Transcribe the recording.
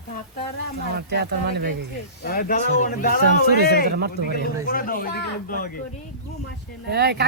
আমার টিয়া তোর মানে ব্যাগে গেছে। চুরি হিসেবে তারা মারতে পারে। এই।